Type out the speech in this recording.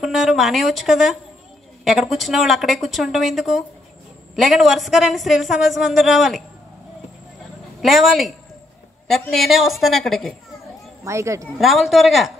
ఉన్నారు, మానేయవచ్చు కదా. ఎక్కడ కూర్చున్న వాళ్ళు అక్కడే కూర్చుంటాం ఎందుకు? లేకంటే వరుసగా రండి, స్త్రీల సమాజం అందరూ రావాలి, లేవాలి, లేకపోతే నేనే వస్తాను అక్కడికి. రావాలి త్వరగా.